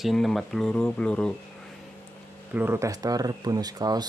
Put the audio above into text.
Tempat peluru, peluru tester, bonus kaos.